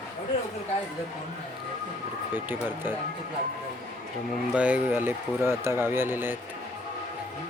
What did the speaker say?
पेटी भरतात. तर मुंबई आले पोरं आता गावी आलेले आहेत.